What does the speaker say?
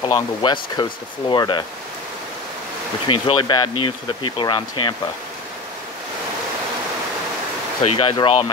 Along the west coast of Florida, which means really bad news for the people around Tampa. So you guys are all in my